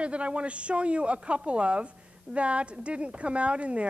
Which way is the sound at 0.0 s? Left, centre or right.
Right.